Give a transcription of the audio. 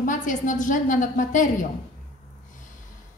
Informacja jest nadrzędna nad materią.